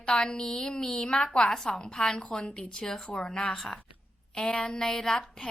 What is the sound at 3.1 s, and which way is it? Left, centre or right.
Speech, centre.